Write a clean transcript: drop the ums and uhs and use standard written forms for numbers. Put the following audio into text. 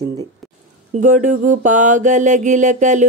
గొడుగు పాగల గిలకలు.